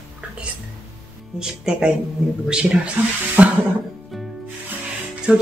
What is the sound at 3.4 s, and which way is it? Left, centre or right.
Music, right.